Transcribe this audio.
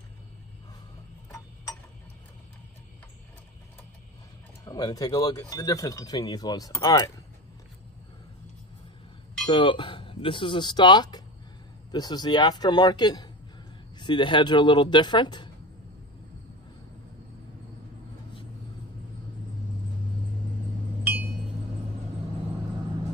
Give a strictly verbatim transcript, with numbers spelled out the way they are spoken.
I'm gonna take a look at the difference between these ones. All right. So this is a stock. This is the aftermarket. See, the heads are a little different.